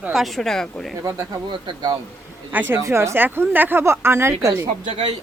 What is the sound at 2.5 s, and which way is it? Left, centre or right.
Speech, right.